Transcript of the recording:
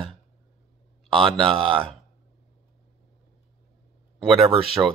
On whatever show